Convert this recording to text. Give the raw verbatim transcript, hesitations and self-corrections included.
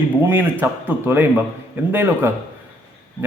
ഈ ഭൂമിയിൽ നിന്ന് ചത്ത് തുലയുമ്പം എന്തെങ്കിലുമൊക്കെ.